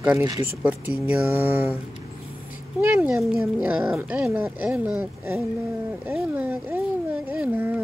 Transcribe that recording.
Kan itu sepertinya. Nyam nyam nyam nyam, enak enak enak enak enak enak.